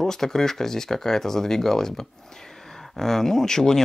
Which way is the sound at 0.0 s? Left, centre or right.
Centre.